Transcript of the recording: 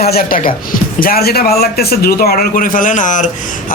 হাজার টাকা। যার যেটা ভালো লাগতেছে দ্রুত অর্ডার করে ফেলেন। আর